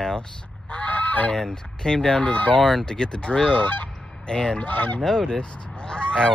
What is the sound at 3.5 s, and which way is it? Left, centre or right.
Goose, left.